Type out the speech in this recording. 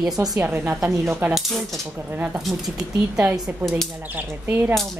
Y eso sí, a Renata ni loca la suelto, porque Renata es muy chiquitita y se puede ir a la carretera o me